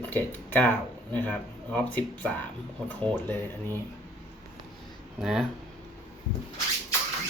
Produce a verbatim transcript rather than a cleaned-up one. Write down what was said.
เจ็ด เก้า นะครับ off สิบสามโหดๆเลยอันนี้ นะ